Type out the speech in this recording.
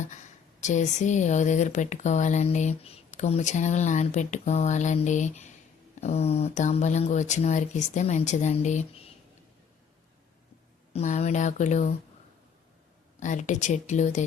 చేసి ఒక దగ్గర పెట్టుకోవాలండి. కొమ్ము శనగలు నానబెట్టుకోవాలండి. తాంబూలంగా వచ్చిన వారికి ఇస్తే మంచిదండి. మామిడాకులు, అరటి చెట్లు.